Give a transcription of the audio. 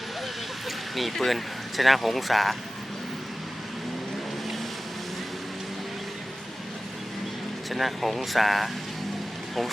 นี่ปืนชนะหงสา ชนะหงสา หง